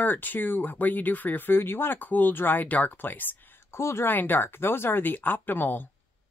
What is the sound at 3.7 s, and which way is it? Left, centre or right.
Speech, left.